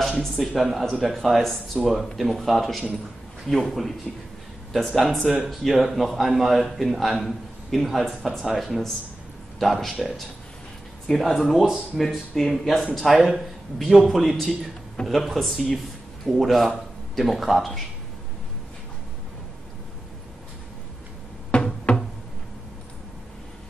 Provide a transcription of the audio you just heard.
Schließt sich dann also der Kreis zur demokratischen Biopolitik. Das Ganze hier noch einmal in einem Inhaltsverzeichnis dargestellt. Es geht also los mit dem ersten Teil, Biopolitik, repressiv oder demokratisch.